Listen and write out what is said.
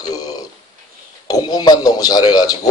공부만 너무 잘해가지고.